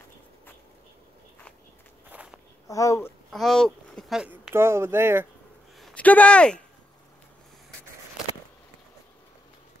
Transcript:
I hope go over there. Scooby!